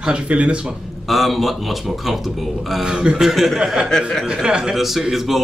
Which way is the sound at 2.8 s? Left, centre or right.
Centre.